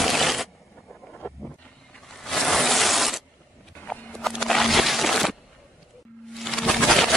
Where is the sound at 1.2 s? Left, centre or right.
Left.